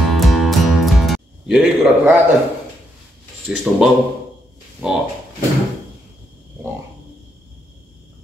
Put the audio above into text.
E aí, garotada? Vocês estão bom? Ó. Ó.